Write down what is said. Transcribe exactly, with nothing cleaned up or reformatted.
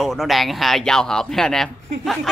Nó đang giao hợp nha anh em.